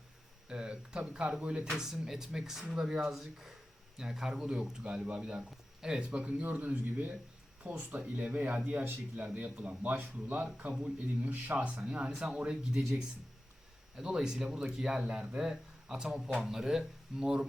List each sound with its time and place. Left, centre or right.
0.4 s a sound: centre
1.4 s speech: right
1.8 s speech: centre; by 10.8 s right
10.8 s speech: centre
11.3 s speech: right
14.0 s speech: centre